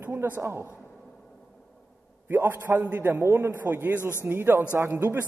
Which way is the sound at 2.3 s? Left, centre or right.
Right.